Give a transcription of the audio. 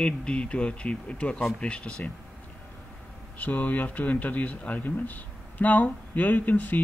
8D to accomplish the same. So you have to enter these arguments. Now here you can see